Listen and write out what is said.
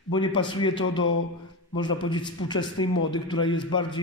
Bo nie pasuje to do, można powiedzieć, współczesnej mody, która jest bardziej.